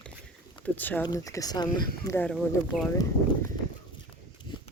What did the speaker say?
Тут ще одне таке саме дерево любові.